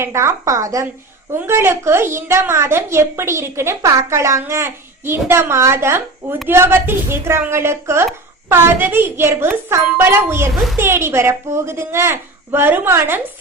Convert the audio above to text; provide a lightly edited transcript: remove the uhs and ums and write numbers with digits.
இரண்டாம் பாதம். உங்களுக்கு இந்த மாதம் எப்படி இருக்குன்னு பார்க்கலாங்க. இந்த மாதம் உத்தியோகத்தில் இருக்கிறவங்களுக்கு பதவி உயர்வு, சம்பள உயர்வு தேடி வர போகுதுங்க. வருமானம்.